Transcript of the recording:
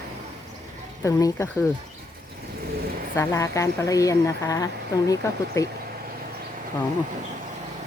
ตรงนี้ก็คือ ศาลาการประเรียนนะคะ ตรงนี้ก็กุฏิ ของ